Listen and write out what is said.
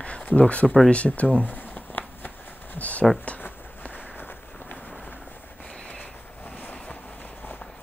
Looks super easy to insert.